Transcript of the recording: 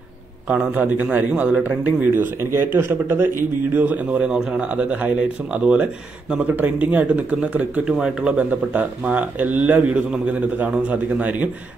കാണാൻ സാധിക്കുന്നതായിരിക്കും. അതുപോലെ ട്രെൻഡിങ് വീഡിയോസ്, എനിക്ക് ഏറ്റവും ഇഷ്ടപ്പെട്ടത് ഈ വീഡിയോസ് എന്ന് പറയുന്ന ഓപ്ഷനാണ്. അതായത് ഹൈലൈറ്റ്സും അതുപോലെ നമുക്ക് ട്രെൻഡിങ് ആയിട്ട് നിൽക്കുന്ന ക്രിക്കറ്റുമായിട്ടുള്ള ബന്ധപ്പെട്ട എല്ലാ വീഡിയോസും നമുക്ക് ഇതിനകത്ത് കാണാൻ സാധിക്കുന്നതായിരിക്കും.